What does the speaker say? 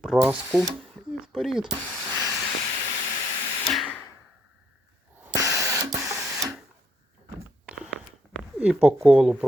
Праску і вперед. І по колу.